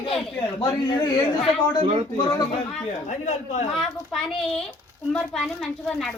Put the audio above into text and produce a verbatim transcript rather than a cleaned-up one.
మరి ఈడ ఏం చేస్తే బాగుంటుంది మీ కుమ్మరోళ్ళకు? మాకు పని, కుమ్మరి పని మంచిగా నడు.